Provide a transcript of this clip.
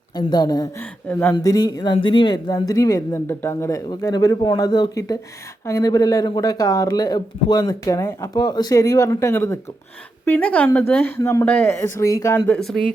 എന്താണ് നന്ദിനി വരുന്നുണ്ട് കേട്ടോ അങ്ങോട്ട്. അങ്ങനെ ഇവർ പോണത് നോക്കിയിട്ട് അങ്ങനെ ഇവരെല്ലാവരും കൂടെ കാറിൽ പോകാൻ നിൽക്കുകയാണ്. അപ്പോൾ ശരി പറഞ്ഞിട്ട് അങ്ങോട്ട് നിൽക്കും. പിന്നെ കാണുന്നത് നമ്മുടെ ശ്രീകാന്ത്.